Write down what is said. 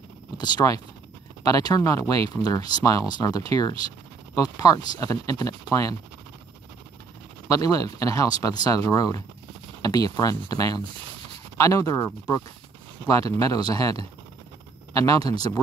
with the strife, but I turn not away from their smiles nor their tears, both parts of an infinite plan. Let me live in a house by the side of the road, and be a friend to man. I know there are brook-gladdened meadows ahead, and mountains of